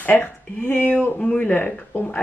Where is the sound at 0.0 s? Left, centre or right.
Left.